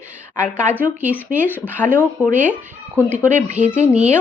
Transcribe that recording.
আর কাজু কিশমিশ ভালো করে খুন্তি করে ভেজে নিয়ে।